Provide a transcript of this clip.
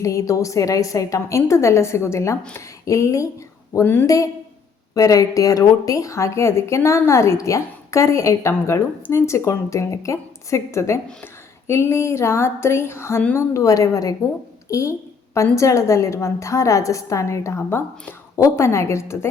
Idli, dosa, rice item ಇಂಥದ್ದೆಲ್ಲ ಸಿಗೋದಿಲ್ಲ. ಇಲ್ಲಿ ಒಂದೇ ವೆರೈಟಿಯ ರೋಟಿ, ಹಾಗೆ ಅದಕ್ಕೆ ನಾನಾ ರೀತಿಯ ಕರಿ ಐಟಮ್ಗಳು ನೆಂಚಿಕೊಂಡು ತಿನ್ನಲಿಕ್ಕೆ ಸಿಗ್ತದೆ. ಇಲ್ಲಿ ರಾತ್ರಿ 11:30ವರೆಗೂ ಈ ಪಂಜಳದಲ್ಲಿರುವಂತಹ ರಾಜಸ್ಥಾನಿ ಡಾಬಾ ಓಪನ್ ಆಗಿರ್ತದೆ.